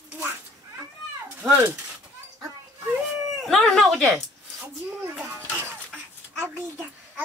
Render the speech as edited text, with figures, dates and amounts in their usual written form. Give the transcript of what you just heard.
Hei. No, no, kuje.